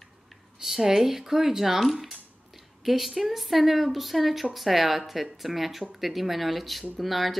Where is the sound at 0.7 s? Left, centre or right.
Centre.